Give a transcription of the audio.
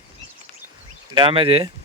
డ్యామేజే.